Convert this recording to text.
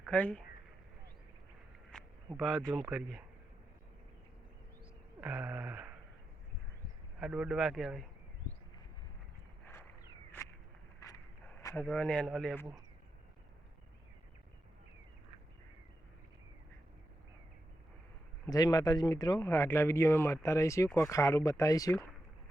કઈ ઉભા ઝૂમ કરીએ. હા, આ ડોડવા કહેવાય. આ તો એનો લેબુ. જય માતાજી મિત્રો, આગલા વિડીયોમાં મળતા રહીશું, કોઈ ખારું બતાવીશું.